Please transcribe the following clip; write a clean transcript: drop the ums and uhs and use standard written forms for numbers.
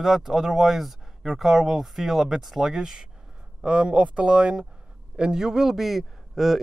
That otherwise your car will feel a bit sluggish off the line, and you will be